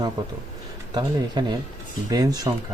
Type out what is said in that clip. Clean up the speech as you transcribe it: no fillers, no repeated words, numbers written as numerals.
কত? তাহলে এখানে বেঞ্চ সংখ্যা।